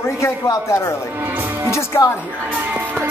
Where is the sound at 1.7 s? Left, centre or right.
Left.